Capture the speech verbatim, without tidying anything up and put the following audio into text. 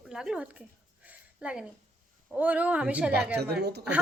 লাগলো হাতকে? লাগেনি। ওরও হামেশা লাগে আমার।